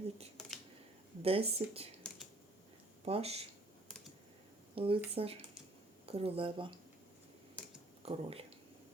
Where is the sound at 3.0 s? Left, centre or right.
Right.